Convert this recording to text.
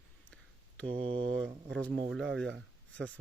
То розмовляв я все.